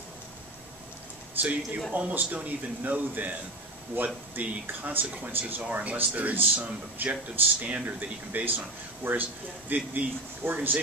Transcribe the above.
So you almost don't even know then what the consequences are unless there is some objective standard that you can base on. Whereas the organization